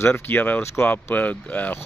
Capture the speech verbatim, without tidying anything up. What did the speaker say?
Reserve किया हुआ है और उसको आप।